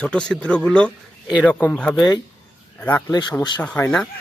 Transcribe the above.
ছোট ছিদ্রগুলো এরকমভাবেই রাখলে সমস্যা হয় না।